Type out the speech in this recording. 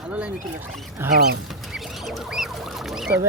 ভালো লাইনে চলে আসছি। হ্যাঁ, তবে।